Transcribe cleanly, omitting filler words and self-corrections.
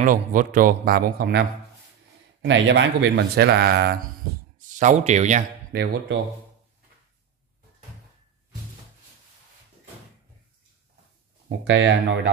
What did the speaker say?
Luôn Vostro 3405. Cái này giá bán của bên mình sẽ là 6 triệu nha, đeo Vostro. Một cây nồi đồng.